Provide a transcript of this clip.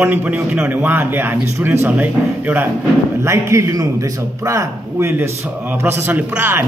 Warning पनि हो, किनभने उहाँहरूले हामी स्टुडेन्ट्सहरूलाई एउटा लाइटली लिनु हुँदैछ, पुरा उयोले प्रशासनले पुरा।